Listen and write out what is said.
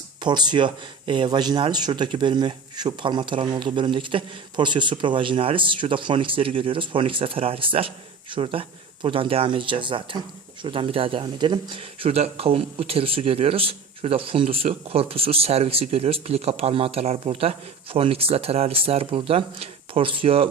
Portio vaginalis. Şuradaki bölümü, şu palmataların olduğu bölümdeki de portio supravaginalis. Şurada fornixleri görüyoruz. Fornix lateralisler. Şurada. Buradan devam edeceğiz zaten. Şuradan bir daha devam edelim. Şurada cavum uterusu görüyoruz. Şurada fundusu, korpusu, serviksi görüyoruz. Plica palmatalar burada. Fornix lateralisler burada. Portio.